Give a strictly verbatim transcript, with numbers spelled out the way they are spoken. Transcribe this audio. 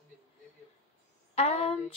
Um,